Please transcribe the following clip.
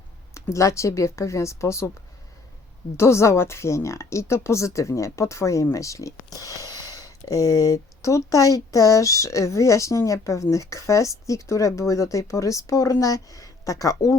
dla Ciebie w pewien sposób do załatwienia i to pozytywnie, po Twojej myśli. Tutaj też wyjaśnienie pewnych kwestii, które były do tej pory sporne, taka ulga.